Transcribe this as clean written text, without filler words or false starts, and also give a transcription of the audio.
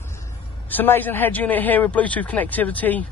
It's an amazing head unit here with Bluetooth connectivity.